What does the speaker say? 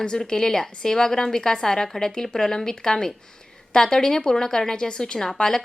मंजूर केलेल्या सेवाग्राम विकास आराखड्यातील प्रलंबित कामे तातडीने पूर्ण करण्याच्या सूचना. पालक.